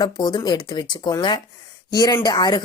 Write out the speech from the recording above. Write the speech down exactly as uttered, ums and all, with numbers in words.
போதும், எடுத்து வச்சுக்கோங்க. இரண்டு அருக.